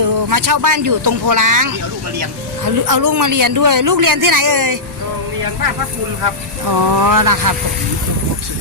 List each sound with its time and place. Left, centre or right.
0.3 s speech: right
6.7 s speech: right